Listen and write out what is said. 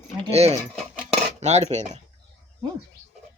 ఏమైంది? మాడిపోయిందా?